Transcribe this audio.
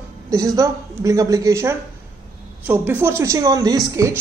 This is the Blynk application. So before switching on this cage,